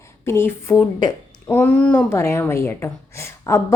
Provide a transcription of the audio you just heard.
പിന്നെ ഈ ഫുഡ് ഒന്നും പറയാൻ വയ്യ കേട്ടോ.